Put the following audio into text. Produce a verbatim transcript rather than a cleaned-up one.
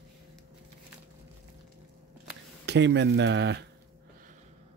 Came in uh,